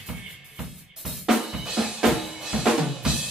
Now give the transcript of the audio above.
(no speech)